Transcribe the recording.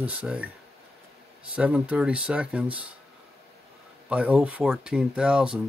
Does it say? 7/32 by 014,000.